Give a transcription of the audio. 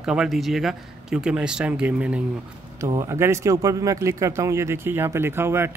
Cover दीजिएगा क्योंकि मैं इस टाइम गेम में नहीं हूँ। तो अगर इसके ऊपर भी मैं क्लिक करता हूँ, ये देखिए यहाँ पे लिखा हुआ है।